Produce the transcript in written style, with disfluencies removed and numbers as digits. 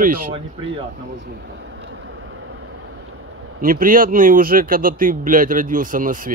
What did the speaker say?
Этого неприятного звука. Неприятный уже, когда ты, блядь, родился на свет.